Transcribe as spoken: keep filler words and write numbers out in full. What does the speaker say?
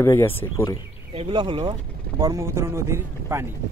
গেছে পড়ে। এগুলো হলো ব্রহ্মপুত্র নদীর পানি।